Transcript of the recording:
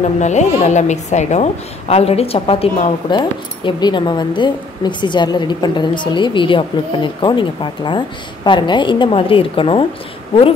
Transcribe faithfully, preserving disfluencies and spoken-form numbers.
பண்ணோம்னாலே இது நல்லா மிக்ஸ் ஆகிடும். ஆல்ரெடி சப்பாத்தி மாவு கூட எப்படி நம்ம வந்து மிக்சி ஜாரில் ரெடி பண்ணுறதுன்னு சொல்லி வீடியோ அப்லோட் பண்ணியிருக்கோம், நீங்கள் பார்க்கலாம். பாருங்கள், இந்த மாதிரி இருக்கணும். ஒரு